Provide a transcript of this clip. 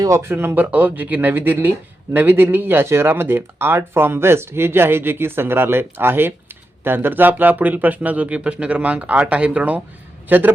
Option number अ, जे की नवी दिल्ली. नवी दिल्ली या शहरामध्ये art from waste हे जे आहे जे की संग्रहालय आहे. त्यानंतरचा आपला पुढील प्रश्न, जो की प्रश्न क्रमांक 8 आहे मित्रांनो. छत्रपती.